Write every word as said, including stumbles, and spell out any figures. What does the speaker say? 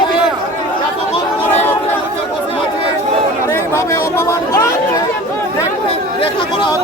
এতক্ষণ ধরে বসে আছে, এইভাবে অপমান করা হচ্ছে, দেখতে দেখা করা হচ্ছে।